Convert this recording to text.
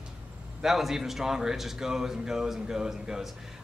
That one's even stronger. It just goes and goes and goes and goes.